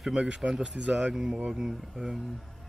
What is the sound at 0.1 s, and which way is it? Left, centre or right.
Speech, right.